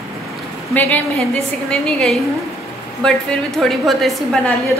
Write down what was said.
मैं कहीं मेहंदी सीखने नहीं गई हूँ, बट फिर भी थोड़ी बहुत ऐसी बना ली है।